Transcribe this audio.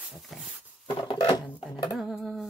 Okay. Dun, dun, dun, dun.